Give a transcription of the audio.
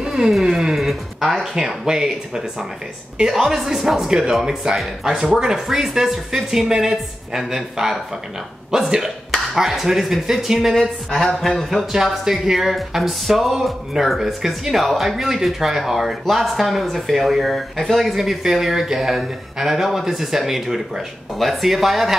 I can't wait to put this on my face. It honestly smells good though, I'm excited. All right, so we're gonna freeze this for 15 minutes and then I don't fucking know. Let's do it. All right, so it has been 15 minutes. I have my little chapstick here. I'm so nervous because, you know, I really did try hard. Last time it was a failure. I feel like it's gonna be a failure again, and I don't want this to set me into a depression. Let's see if I have